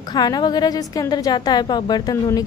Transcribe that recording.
खाना वगैरह जो इसके अंदर जाता है बर्तन धोने।